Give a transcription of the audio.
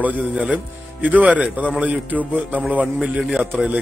ചെയ്ത് കഴിഞ്ഞാൽ ഇതുവരെ ഇപ്പൊ നമ്മൾ യൂട്യൂബ് നമ്മൾ 1 മില്യൺ യാത്രയിലേക്ക്.